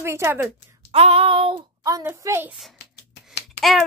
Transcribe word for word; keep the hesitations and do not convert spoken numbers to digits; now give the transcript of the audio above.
Each other all on the face.